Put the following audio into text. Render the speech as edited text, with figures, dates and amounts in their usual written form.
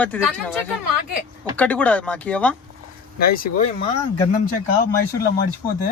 ఒక్కటి కూడా మాకు ఇవ్వవా గైస్? ఇగో ఇమ్మా గంధం చెక్క మైసూర్లో మర్చిపోతే.